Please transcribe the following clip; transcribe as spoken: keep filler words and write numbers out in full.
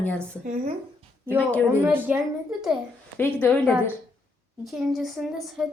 Yarısı. Hı hı. Yo Demek ki öyleymiş. Onlar gelmedi de. Belki de öyledir. Bak, İkincisinde.